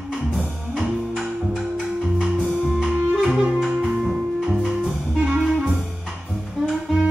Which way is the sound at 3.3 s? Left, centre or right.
Right.